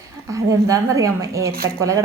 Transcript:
അതെന്താണെന്നറിയാമോ? ഏത്തക്കൊല.